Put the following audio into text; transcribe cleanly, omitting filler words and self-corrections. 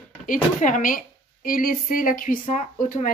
Et tout fermer et laisser la cuisson automatiquement.